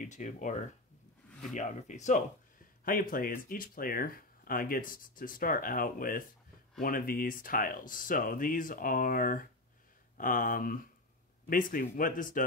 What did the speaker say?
YouTube or videography. So how you play is each player gets to start out with one of these tiles. So these are basically what this does.